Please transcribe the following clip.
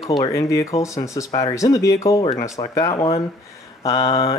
Or in vehicle. Since this battery's in the vehicle, we're going to select that one.